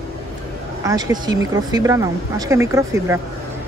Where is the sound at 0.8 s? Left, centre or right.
Centre.